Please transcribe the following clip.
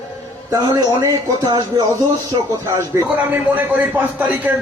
তাহলে অনেক কথা আসবে, অজস্র কথা আসবে। তখন আমি মনে করি 5 তারিখের।